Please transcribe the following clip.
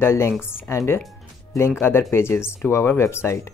the links and link other pages to our website.